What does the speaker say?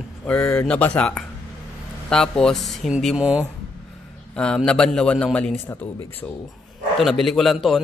Or nabasa. Tapos hindi mo nabanlawan ng malinis na tubig. So ito, nabili ko lang to.